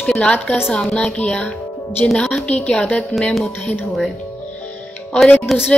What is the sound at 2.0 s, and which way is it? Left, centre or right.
Speech, centre.